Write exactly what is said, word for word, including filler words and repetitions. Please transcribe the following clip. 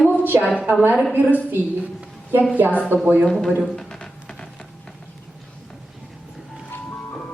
Мовчать Америки й Росії, як я з тобою говорю.